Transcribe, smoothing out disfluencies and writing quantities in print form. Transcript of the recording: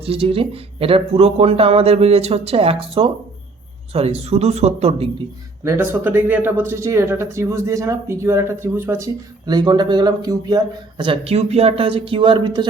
32 degree. এটার পুরো কোণটা আমাদের বেরিয়েছে হচ্ছে 100, সরি, শুধু 70 ডিগ্রি। তাহলে এটা 70 ডিগ্রি, এটা 32 ডিগ্রি, এটা একটা ত্রিভুজ দিয়েছে না, PQR একটা ত্রিভুজ পাচ্ছি, তাহলে এই কোণটা পেয়ে গেলাম QPR। আচ্ছা, QPRটা হচ্ছে QR বৃত্তচাপ।